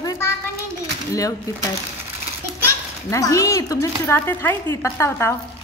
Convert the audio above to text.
पापा ने दी। ले टिकट। नहीं, तुमने चुराते था ही थी, पत्ता बताओ।